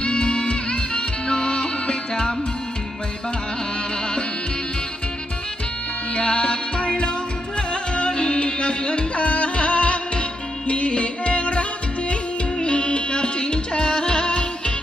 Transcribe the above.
น้องไปจำไว้บ้าง อยากไปลองเพลินกับเงินทางพี่เองรักจริง กับชิงช้าง